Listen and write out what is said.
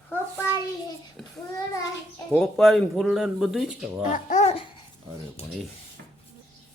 હોપારી હે, ફૂલડા હે. હોપારી ને ફૂલડા ને બધું છે, વાહ. અરે પણ એ.